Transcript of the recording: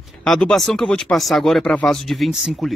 A adubação que eu vou te passar agora é para vaso de 25 litros.